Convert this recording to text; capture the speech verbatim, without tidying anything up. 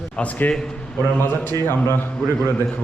আজকে ওনার মাজারটি আমরা ঘুরে ঘুরে দেখব।